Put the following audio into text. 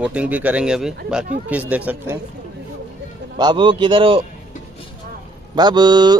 Boating भी करेंगे अभी। बाकी फिश देख सकते हैं। बाबू किधर हो बाबू?